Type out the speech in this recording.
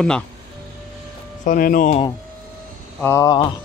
ఉన్నా. సో నేను